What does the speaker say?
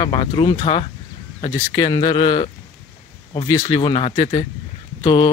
Bathroom था जिसके अंदर ऑब्वियसली वो नहाते थे। तो।